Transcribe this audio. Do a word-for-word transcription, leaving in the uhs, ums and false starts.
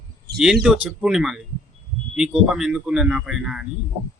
ఏంటో చెప్పుండి మళ్ళీ, మీ కోపం ఎందుకున్నది నా పైన అని.